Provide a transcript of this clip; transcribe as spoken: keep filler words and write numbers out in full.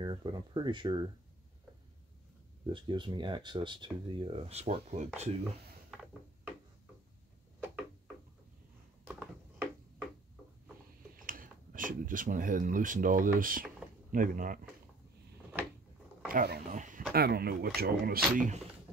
Here, but I'm pretty sure this gives me access to the uh, spark plug too. I should have just went ahead and loosened all this. Maybe not. I don't know. I don't know what y'all want to see.